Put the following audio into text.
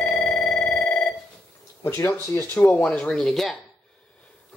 What you don't see is 201 is ringing again.